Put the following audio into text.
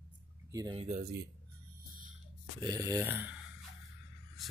کی نویں تازی۔ تے۔